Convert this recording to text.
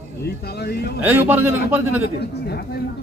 এই ওপারে চলে, ওপারে চলে গেছে।